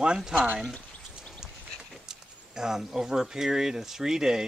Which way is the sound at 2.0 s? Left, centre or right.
Centre.